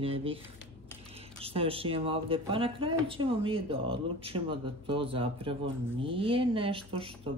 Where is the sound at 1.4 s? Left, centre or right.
Centre.